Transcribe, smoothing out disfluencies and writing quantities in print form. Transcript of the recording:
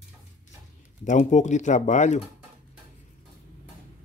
Dá um pouco de trabalho.